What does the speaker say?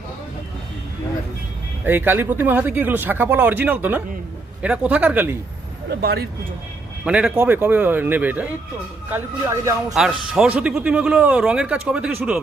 এই কালী প্রতিমা হাতে কি এগুলো শাখা পলা অরিজিনাল তো না? এটা কোথাকার কালী? বাড়ির পুজো। মানে এটা কবে কবে নেবে এটা? এই তো কালী পুজোর আগে জামা। আর সরস্বতী প্রতিমাগুলো রঙের কাজ কবে থেকে শুরু হবে?